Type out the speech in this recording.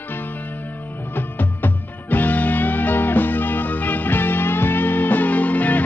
(no speech)